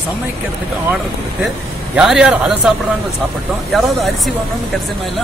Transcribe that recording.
சமைக்கிறதுக்கு ஆர்டர் கொடுத்து யார் யார் அதை சாப்பிட்றாங்க சாப்பிட்டோம். யாராவது அரிசி வாங்கணும்னு கரிசமா இல்லை.